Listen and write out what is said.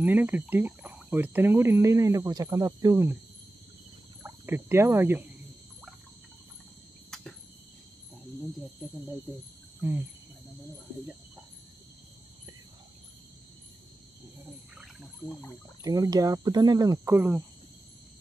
ഒന്നിനെ കിട്ടി, ഒരുത്തനും കൂടി ഉണ്ടെന്ന് അതിന്റെ ചെക്കൻ തപ്പി നോക്കുന്നുണ്ട്. കിട്ടിയാ ഭാഗ്യം. നിങ്ങൾ ഗ്യാപ്പ് തന്നെയല്ലേ നിൽക്കുള്ളൂ.